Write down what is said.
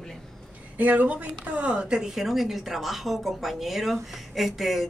¿En algún momento te dijeron en el trabajo, compañeros,